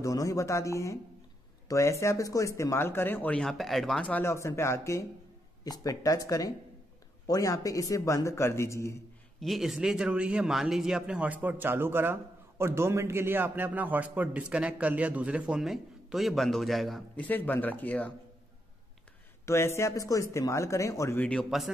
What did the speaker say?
दोनों ही बता दिए हैं। तो ऐसे आप इसको इस्तेमाल करें और यहाँ पे एडवांस वाले ऑप्शन पे आके इस पर टच करें और यहाँ पे इसे बंद कर दीजिए। ये इसलिए ज़रूरी है, मान लीजिए आपने हॉटस्पॉट चालू करा और 2 मिनट के लिए आपने अपना हॉटस्पॉट डिस्कनेक्ट कर लिया दूसरे फ़ोन में, तो ये बंद हो जाएगा, इसे बंद रखिएगा। तो ऐसे आप इसको इस्तेमाल करें और वीडियो पसंद।